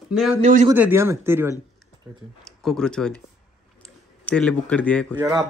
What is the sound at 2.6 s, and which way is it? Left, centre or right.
Speech, centre.